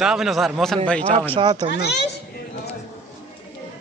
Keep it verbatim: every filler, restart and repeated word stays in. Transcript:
चाह सर मोहसिन भाई चाह। आप साथ हो ना।